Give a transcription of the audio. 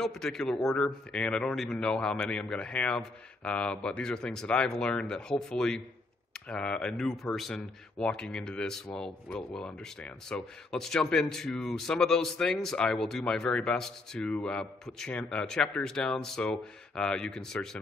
No particular order, and I don't even know how many I'm going to have, but these are things that I've learned that hopefully a new person walking into this will understand. So let's jump into some of those things. I will do my very best to put chapters down so you can search them.